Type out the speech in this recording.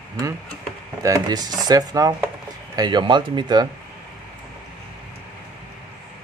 Then this is safe now, and your multimeter.